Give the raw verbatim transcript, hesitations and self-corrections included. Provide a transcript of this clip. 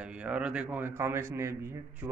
भी है। और देखो कामेश ने भी है।